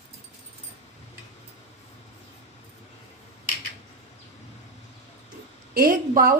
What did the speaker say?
एक बाउल।